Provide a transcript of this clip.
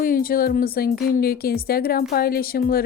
Oyuncularımızın günlük Instagram paylaşımları.